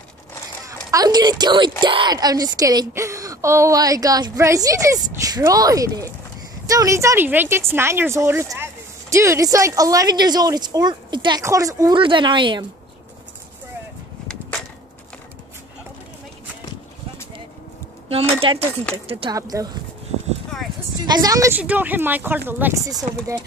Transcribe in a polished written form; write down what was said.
I'm gonna kill my dad. I'm just kidding. Oh my gosh, Bryce, you destroyed it. Dude, it's already rigged. It's 9 years old. Dude, it's like 11 years old. That car is older than I am. No, my dad doesn't take the top though. All right, let's do As long as you don't hit my car, the Lexus over there.